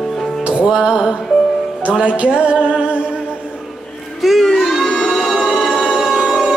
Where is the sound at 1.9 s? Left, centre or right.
Right.